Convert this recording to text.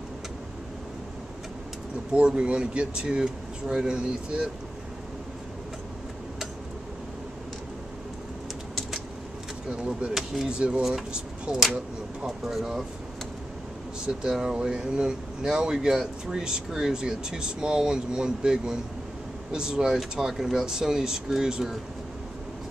The board we want to get to is right underneath it. Got a little bit of adhesive on it, just pull it up and it'll pop right off. Set that out of the way. And then now we've got three screws. We got two small ones and one big one. This is what I was talking about. Some of these screws are